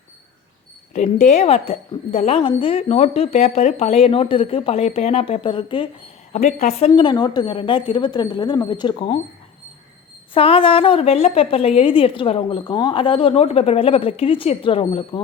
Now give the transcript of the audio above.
ரெண்டே வார்த்தை. இதெல்லாம் வந்து நோட்டு பேப்பரு, பழைய நோட்டு இருக்குது, பழைய பேனா பேப்பர் இருக்குது, அப்படியே கசங்கின நோட்டுங்க. 2022லேருந்து நம்ம வச்சுருக்கோம். சாதாரண ஒரு வெள்ளை பேப்பரில் எழுதி எடுத்துகிட்டு வரவங்களுக்கும், அதாவது ஒரு நோட்டு பேப்பர் வெள்ளை பேப்பரில் கிழித்து எடுத்துகிட்டு வரவங்களுக்கும்.